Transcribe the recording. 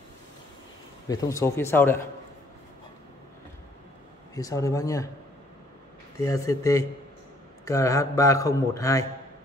Về thông số phía sau đây ạ. Phía sau đây bác nha. TACT KH3012.